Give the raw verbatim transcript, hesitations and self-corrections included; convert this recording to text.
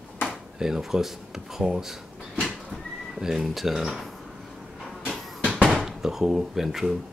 And of course the paws and uh, the whole ventral.